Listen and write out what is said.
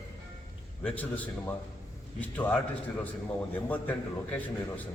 ವೆಚ್ಚದ ಸಿನಿಮಾ, ಇಷ್ಟು ಆರ್ಟಿಸ್ಟ್ ಇರೋ ಸಿನಿಮಾ, ಒಂದು 88 ಲೊಕೇಶನ್ ಇರೋ ಸಿನಿಮಾ.